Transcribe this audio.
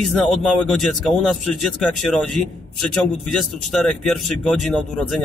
Od małego dziecka. U nas przecież dziecko jak się rodzi, w przeciągu 24 pierwszych godzin od urodzenia.